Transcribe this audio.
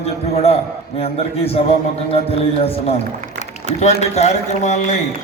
చెప్పి కూడా మీ అందరికీ సభాముఖంగా తెలియజేస్తున్నాను. ఇటువంటి కార్యక్రమాల్ని.